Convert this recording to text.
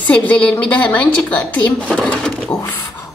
Sebzelerimi de hemen çıkartayım. Of.